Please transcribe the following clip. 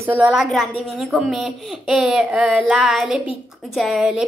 Solo la grande viene con me e le